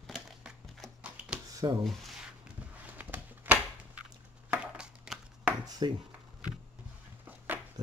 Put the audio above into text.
So let's see.